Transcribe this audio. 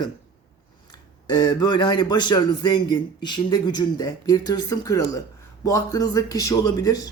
Böyle hani başarılı, zengin, işinde gücünde bir tılsım kralı. Bu aklınızdaki kişi olabilir.